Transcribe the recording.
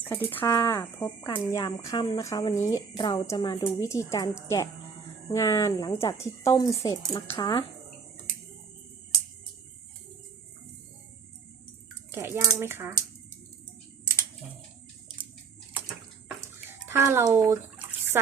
สวัสดีค่ะ พบกันยามค่ำนะคะ วันนี้เราจะมาดูวิธีการแกะ งานหลังจากที่ต้มเสร็จนะคะ แกะยากไหมคะ ถ้าเรา